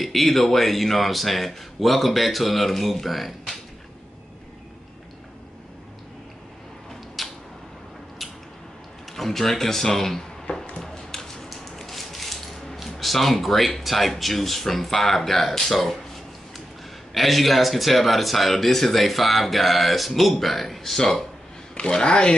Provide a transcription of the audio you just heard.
Either way, you know what I'm saying? Welcome back to another mukbang. I'm drinking some grape type juice from Five Guys. So, as you guys can tell by the title, this is a Five Guys mukbang. So, what I